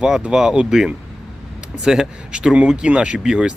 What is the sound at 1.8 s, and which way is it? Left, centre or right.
Speech, centre.